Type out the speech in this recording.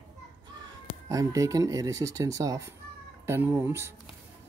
I am taken a resistance of 10 ohms.